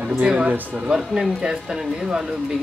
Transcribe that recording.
Work నేను చేస్తానండి. వాళ్ళు.